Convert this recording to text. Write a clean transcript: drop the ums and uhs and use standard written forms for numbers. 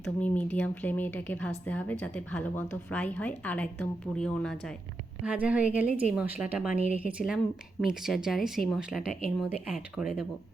একদমই মিডিয়াম ফ্লেমে এটাকে ভাজতে হবে যাতে ভালো মতো ফ্রাই হয় আর একদম পুড়িয়েও না যায়। ভাজা হয়ে গেলে যেই মশলাটা বানিয়ে রেখেছিলাম মিক্সচার জারে, সেই মশলাটা এর মধ্যে অ্যাড করে দেবো।